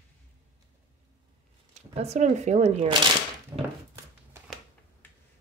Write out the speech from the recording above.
That's what I'm feeling here.